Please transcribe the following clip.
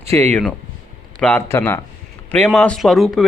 చేయును. ప్రార్థన. ప్రేమ స్వరూప.